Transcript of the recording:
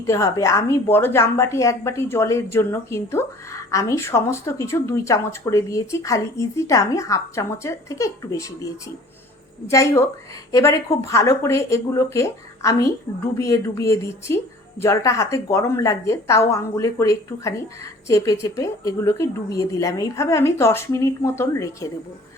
হবে। আমি বড় জামবাটি এক বাটি জলের জন্য কিন্তু আমি সমস্ত কিছু 2 চামচ করে দিয়েছি, খালি ইজিটা আমি হাফ চামচের থেকে একটু বেশি দিয়েছি। যাই হোক, এবারে খুব ভালো করে এগুলোকে আমি ডুবিয়ে ডুবিয়ে দিচ্ছি। জলটা হাতে গরম লাগছে, তাও আঙ্গুলে করে একটুখানি চেপে চেপে এগুলোকে ডুবিয়ে দিলাম। এইভাবে আমি 10 মিনিট মতন রেখে দেবো।